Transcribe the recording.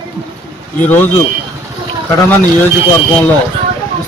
ఈరోజు పెడన నియోజకవర్గంలో.